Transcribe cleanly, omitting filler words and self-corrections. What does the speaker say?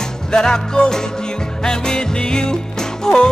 That I go with you and with you. Oh.